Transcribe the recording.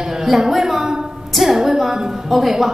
两位吗？这两位吗？OK，哇。